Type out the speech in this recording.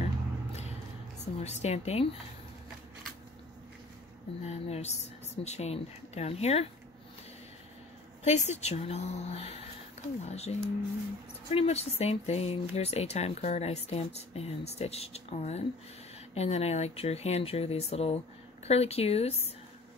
Some more stamping. And then there's some chain down here. Place a journal, collaging. It's pretty much the same thing. Here's a time card I stamped and stitched on. And then I hand drew these little curlicues.